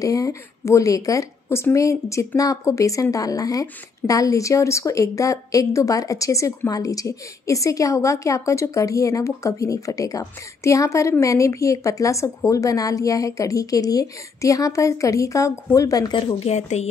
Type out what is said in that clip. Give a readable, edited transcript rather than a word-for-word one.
हैं वो लेकर उसमें जितना आपको बेसन डालना है डाल लीजिए और उसको एक दो बार अच्छे से घुमा लीजिए। इससे क्या होगा कि आपका जो कढ़ी है ना वो कभी नहीं फटेगा। तो यहाँ पर मैंने भी एक पतला सा घोल बना लिया है कढ़ी के लिए। तो यहाँ पर कढ़ी का घोल बनकर हो गया है तैयार।